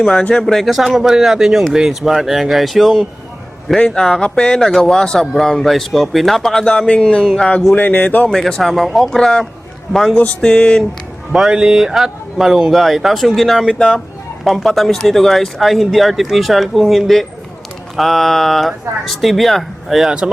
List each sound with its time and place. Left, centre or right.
0.0 s speech: centre
3.8 s speech: centre
7.7 s speech: left
8.3 s speech: centre
11.3 s speech: centre
13.7 s speech: centre
14.4 s speech: centre